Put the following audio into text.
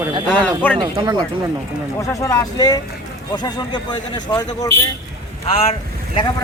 তোমরা নাও, তোমরা নাও, তোমরা নাও, তোমরা নাও। প্রশাসন আসলে প্রশাসনকে প্রয়োজনে সহায়তা করবে। আর লেখাপড়া।